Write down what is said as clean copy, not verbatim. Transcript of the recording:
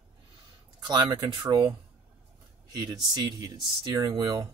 Climate control, heated seat, heated steering wheel.